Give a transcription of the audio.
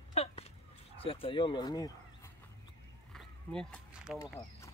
Si hasta yo me admiro. Mira, vamos a.